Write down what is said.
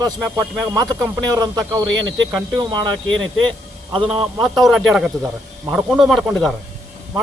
ಮ್ಯಾಗ ಕೊಟ್ಟ ಮ್ಯಾಗ ಮತ್ತೆ ಕಂಪ್ನಿಯವ್ರು ಅಂತಕ್ಕ ಅವ್ರು ಏನೈತಿ ಕಂಟಿನ್ಯೂ ಮಾಡೋಕೆ ಏನೈತಿ ಅದನ್ನು ಮತ್ತೆ ಅವ್ರು ಅಡ್ಡಾಡಕತ್ತಿದ್ದಾರೆ, ಮಾಡ್ಕೊಂಡಿದ್ದಾರೆ.